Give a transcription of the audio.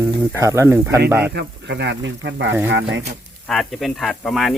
ถาดละ 1,000 บาท ไหนครับ ขนาด 1,000 บาท ถาดไหนครับ ถาดจะเป็นถาดประมาณ